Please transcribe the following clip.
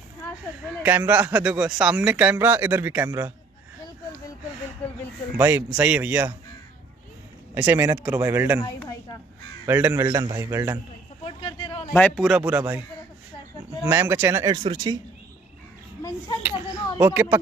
हाँ सर बोले। कैमरा देखो, सामने कैमरा, इधर भी कैमरा। बिल्कुल बिल्कुल बिल्कुल बिल्कुल भाई सही है भैया, ऐसे ही मेहनत करो भाई। Well done भाई, भाई का well done, well done भाई, well done. Support करते रहो भाई, पूरा पूरा भाई। मैम का चैनल it's Ruchi mention कर देना। ओके।